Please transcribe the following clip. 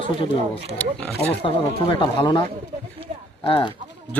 শোচনীয় অবস্থা, অবস্থা খুব একটা ভালো না। হ্যাঁ।